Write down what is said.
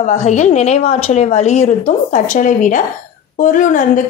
வகையில் நினைவாற்றலை வலியுறுத்தும் கற்றலை விட பொருளுணர்ந்து.